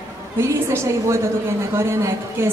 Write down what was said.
Hogy részesei voltatok ennek a remek.